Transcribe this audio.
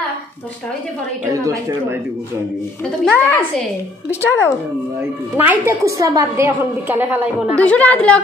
10 টাকা হইতে পারে, এটা 10 টাকা নাই তো খুচরা দিও। তো 20 টাকা আছে। 20 টাকা দাও। নাই তো। নাই তো খুচরা বাদ দে, এখন বিকালে ফেলাইবো না। 200 টাকা দিলে।